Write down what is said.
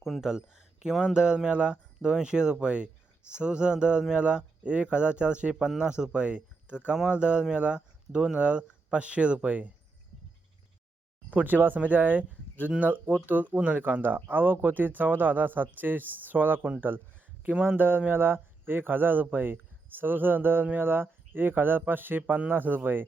Quintal. किमान दर मिळाला 200 रुपये. सर्वसाधारण दर मिळाला 1450 रुपये. तर कमाल दर मिळाला 2500 रुपये. पुढची बाजार समिती आहे जुन्नर ओतूर उन्हाळी कांदा. आवक होती 14,716 क्विंटल. किमान दर मिळाला 1000 रुपये. सर्वसाधारण दर मिळाला 1550 रुपये.